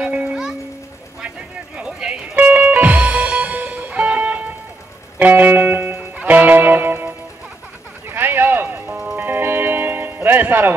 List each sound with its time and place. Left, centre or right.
0.0 s music: centre
1.8 s music: centre; by 7.1 s right
8.1 s a sound: right
9.0 s music: right